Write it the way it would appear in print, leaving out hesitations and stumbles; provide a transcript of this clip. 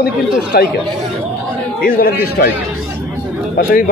উনি কিন্তু striker, is one of the strikers. পাশাপাশি।